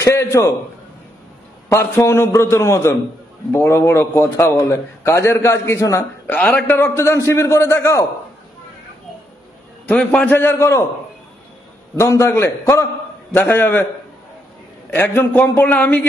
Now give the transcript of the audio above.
খেয়েছো পার্থ অনুব্রতর মতন বড় বড় কথা বলে, কাজের কাজ কিছু না। আর একটা রক্তদান শিবির করে দেখাও, তুমি 5000 করো, দম থাকলে করো, দেখা যাবে। একজন কম পড়লে আমি কি।